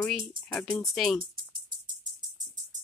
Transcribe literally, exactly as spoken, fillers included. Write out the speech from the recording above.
We have been staying.